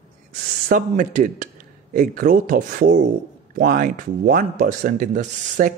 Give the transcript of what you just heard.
Submitted a growth of 4.1% in the